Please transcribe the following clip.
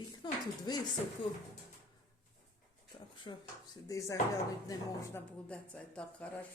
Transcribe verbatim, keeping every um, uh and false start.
Вікно тут високо. Так що сюди заглянути не можна буде. Це так хорошо.